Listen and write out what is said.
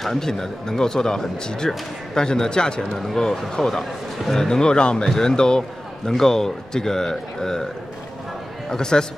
产品呢能够做到很极致，但是呢价钱呢能够很厚道，能够让每个人都能够这个access。